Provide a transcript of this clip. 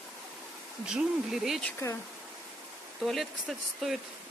Джунгли, речка. Туалет, кстати, стоит.